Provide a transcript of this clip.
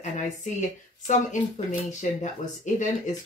And I see some information that was hidden is